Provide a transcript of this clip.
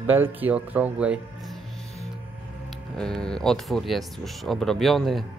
Belki okrągłej. Otwór jest już obrobiony.